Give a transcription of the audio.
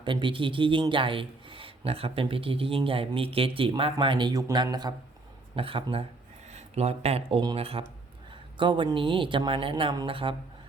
เป็นพิธีที่ยิ่งใหญ่ นะครับ เป็นพิธีที่ยิ่งใหญ่มีเกจิมากมายในยุคนั้นนะครับ นะ108 องค์นะครับ ก็วันนี้จะมาแนะนำนะครับ